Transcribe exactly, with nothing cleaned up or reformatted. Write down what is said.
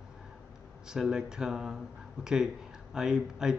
Select, uh, okay, I, I.